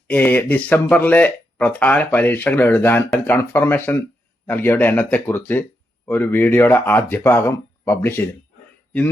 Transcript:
ഡിസംബറിലെ പ്രധാന പരീക്ഷകൾ എഴുതാൻ കൺഫർമേഷൻ നൽകിയവരുടെ എണ്ണത്തെക്കുറിച്ച് ഒരു വീഡിയോയുടെ ആദ്യ ഭാഗം പബ്ലിഷ് ചെയ്തിരുന്നു.